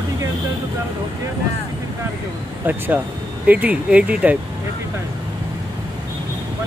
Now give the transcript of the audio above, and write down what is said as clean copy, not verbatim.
के अंदर जो दर्द होते हैं वो 80 प्रकार के होते हैं। अच्छा, 80 टाइप। 80 टाइप।